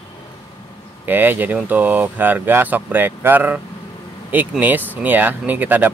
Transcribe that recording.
Oke, jadi untuk harga shockbreaker Ignis ini ya, ini kita